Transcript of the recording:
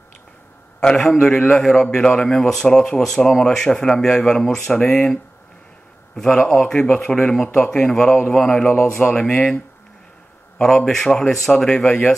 Elhamdülillahi Rabbil alemin və salatu və selamu alə əşrəfil ənbiya'i vəl mursəlin və lə aqibətu lil muttaqin və la udvana illəl zalimin. Rabbi şrah li sadri və.